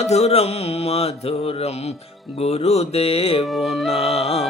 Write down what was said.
మధురం మధురం గురుదేవు.